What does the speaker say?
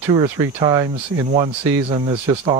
2 or 3 times in one season is just